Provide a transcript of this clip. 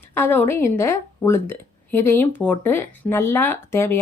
அதோடு இந்த உளுந்து இதையும் போட்டு நல்லா தேவையான.